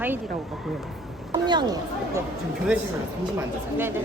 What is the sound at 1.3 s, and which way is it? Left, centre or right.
Speech, centre.